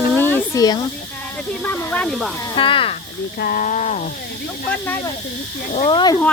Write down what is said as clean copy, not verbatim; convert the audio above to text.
นี่เสียง แต่พี่มาเมื่อวานนี่บอก ค่ะ สวัสดีค่ะ โอ้ย